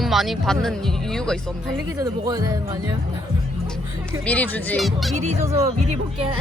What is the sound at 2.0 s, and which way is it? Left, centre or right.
Speech, centre.